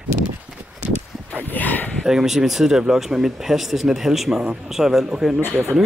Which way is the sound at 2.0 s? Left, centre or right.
Centre.